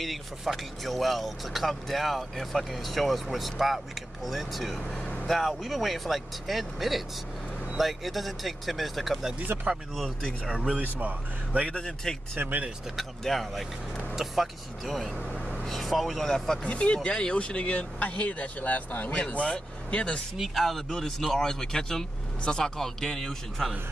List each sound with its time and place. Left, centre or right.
0.0 s speech: centre
9.5 s speech: right
10.4 s speech: centre
10.8 s speech: right
11.6 s speech: centre
12.4 s speech: right
13.2 s speech: centre
16.6 s speech: left
19.1 s speech: left
20.3 s speech: centre
22.8 s speech: centre